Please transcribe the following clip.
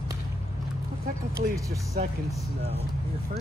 Well, technically it's your second snow. Your first.